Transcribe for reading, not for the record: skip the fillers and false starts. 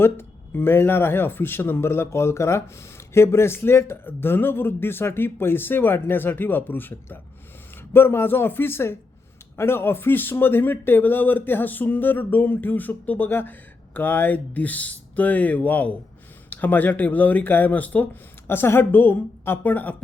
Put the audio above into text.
मिळणार आहे. ऑफिसच्या नंबरला कॉल करा. हे ब्रेसलेट धनवृद्धीसाठी, पैसे वाढण्यासाठी वापरू शकता. बरं, माझं ऑफिस आहे आणि ऑफिसमध्ये मी टेबलावरती हा सुंदर डोम ठेवू शकतो. बघा काय दिसतंय, वाव. हा माझ्या टेबलावरही कायम असतो. असा हा डोम आपण.